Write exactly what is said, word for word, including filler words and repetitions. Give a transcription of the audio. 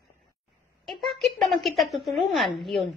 Eh bakit naman kita tutulungan, Leon?